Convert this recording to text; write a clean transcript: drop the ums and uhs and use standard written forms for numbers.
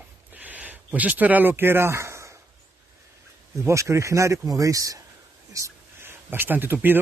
Pues esto era lo que era el bosque originario. Como veis, es bastante tupido.